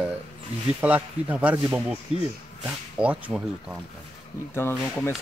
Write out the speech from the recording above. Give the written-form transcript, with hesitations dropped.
E vi falar que na vara de bambu aqui dá ótimo resultado, cara. Então nós vamos começar.